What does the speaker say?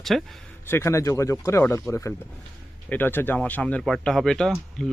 আছে, সেখানে যোগাযোগ করে অর্ডার করে ফেলবেন। এটা হচ্ছে জামার সামনের পার্টটা হবে এটা।